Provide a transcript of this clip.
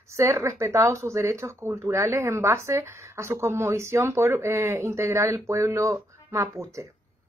Ser respetados sus derechos culturales en base a su cosmovisión por integrar el pueblo mapuche.